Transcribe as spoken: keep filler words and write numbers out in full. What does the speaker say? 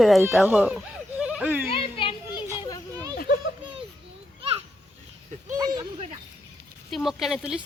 দেখো। তুই মুখ কেন তুলিস?